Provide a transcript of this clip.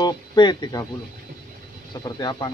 P30. Seperti apa?